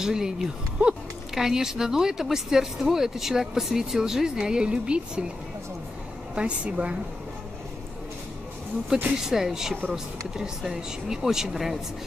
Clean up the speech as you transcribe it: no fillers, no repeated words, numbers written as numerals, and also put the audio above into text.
Сожалению. Конечно, но это мастерство, это человек посвятил жизни, а я любитель. Спасибо. Ну, потрясающе просто, потрясающе. Мне очень нравится.